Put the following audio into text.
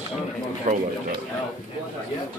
Pro like that.